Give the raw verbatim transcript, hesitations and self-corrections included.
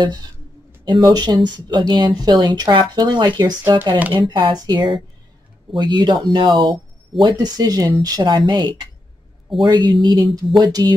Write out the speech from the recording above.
Emotions, again, feeling trapped, feeling like you're stuck at an impasse here where you don't know, what decision should I make? What are you needing? What do you